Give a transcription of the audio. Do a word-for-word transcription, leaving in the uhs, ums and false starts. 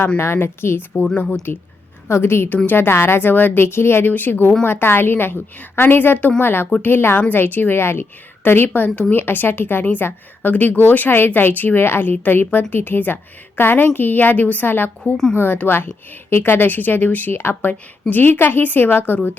कामना नक्कीच पूर्ण होतील. अगदी तुमच्या दाराजवळ देखील या दिवशी गोमाता आली नाही आणि जर तुम्हाला कुठे लांब जायची वेळ आली तरी पण तुम्ही अशा ठिकाणी जा. अगदी गोशाळेत जायची वेळ आली तरी पण तिथे जा, कारण की या दिवसाला खूप महत्त्व आहे. एकादशीच्या दिवशी आपण जी काही सेवा करू.